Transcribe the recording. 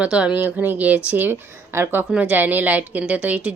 মতো আমি ওখানে গিয়েছি, আর কখনো যাইনি লাইট কিনতে। তো একটু।